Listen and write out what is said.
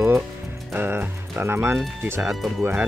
Tanaman di saat pembuahan.